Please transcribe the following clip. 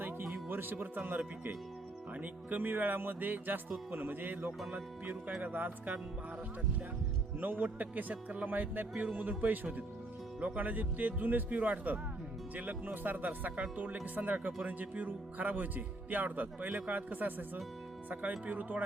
आहे की ही वर्षभर चालणारं पीक आहे आणि कमी वेळामध्ये जास्त उत्पन्न. म्हणजे लोकांना पेरू काय करतात, आजकाल महाराष्ट्रातल्या 90% शेतकऱ्याला माहीत नाही पेरूमधून पैसे होते. लोकांना जे ते जुनेच पेरू आठवतात, जे लखनौ सरदार सकाळ तोडले की संध्याकाळपर्यंत जे पेरू खराब व्हायचे ते आवडतात. पहिल्या काळात कसं असायचं, सकाळी पेरू तोडा.